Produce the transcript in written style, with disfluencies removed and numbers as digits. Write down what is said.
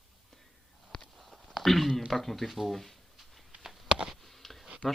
Так, ну, типу.